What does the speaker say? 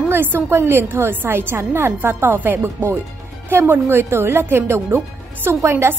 Người xung quanh liền thở dài chán nản và tỏ vẻ bực bội. Thêm một người tới là thêm đồng đúc, xung quanh đã.